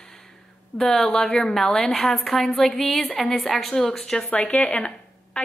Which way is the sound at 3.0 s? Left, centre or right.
Left.